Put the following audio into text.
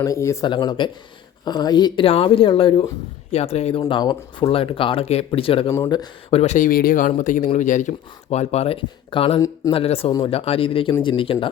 ഈ സ്ഥലങ്ങളൊക്കെ. ഈ രാവിലെയുള്ള ഒരു യാത്രയായതുകൊണ്ടാവാം ഫുള്ളായിട്ട് കാടൊക്കെ പിടിച്ച് കിടക്കുന്നതുകൊണ്ട് ഒരു പക്ഷേ ഈ വീഡിയോ കാണുമ്പോഴത്തേക്ക് നിങ്ങൾ വിചാരിക്കും വാൽപ്പാറ കാണാൻ നല്ല രസമൊന്നുമില്ല, ആ രീതിയിലേക്കൊന്നും ചിന്തിക്കേണ്ട.